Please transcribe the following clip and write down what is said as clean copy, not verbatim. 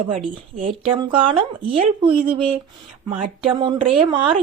ஏற்றம் காணும் இயல்பு இதுவே. மாற்றம் ஒன்றே மாறு.